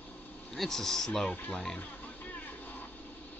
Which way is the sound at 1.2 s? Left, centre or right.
Left.